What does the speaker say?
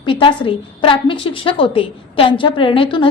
पिताश्री प्राथमिक शिक्षक होते. त्यांच्या प्रेरणेतूनच.